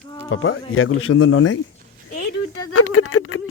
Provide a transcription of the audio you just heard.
পাপা, ইয়াগুলো সুন্দর না অনেক? এই দুইটা দেখো। একদম।